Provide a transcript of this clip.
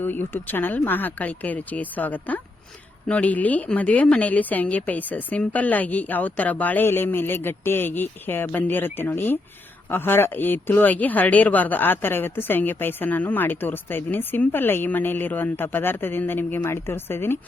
YouTube channel Mahakali ಕೈ ರುಚಿಗೆ ಸ್ವಾಗತ. ನೋಡಿ, ಇಲ್ಲಿ ಮದುವೆ ಮನೆಯಲ್ಲಿ ಶಾವಿಗೆ ಪಾಯಸ ಸಿಂಪಲ್ ಆಗಿ ಯಾವ ಥರ ಬಾಳೆ ಎಲೆ ಮೇಲೆ ಗಟ್ಟಿಯಾಗಿ ಬಂದಿರುತ್ತೆ ನೋಡಿ. ತೆಳುವಾಗಿ ಹರಡಿರಬಾರ್ದು, ಆ ಥರ ಇವತ್ತು ಶಾವಿಗೆ ಪಾಯಸ ನಾನು ಮಾಡಿ ತೋರಿಸ್ತಾ ಇದ್ದೀನಿ. ಸಿಂಪಲ್ ಆಗಿ ಮನೆಯಲ್ಲಿರುವಂಥ ಪದಾರ್ಥದಿಂದ ನಿಮಗೆ ಮಾಡಿ ತೋರಿಸ್ತಾ ಇದ್ದೀನಿ.